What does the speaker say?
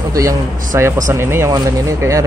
Untuk yang saya pesan ini, yang online ini kayaknya.